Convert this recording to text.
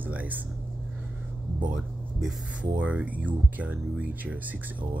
License. But before you can reach your 60 hours.